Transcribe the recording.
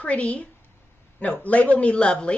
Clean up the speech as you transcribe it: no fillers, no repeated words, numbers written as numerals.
Label Me Lovely.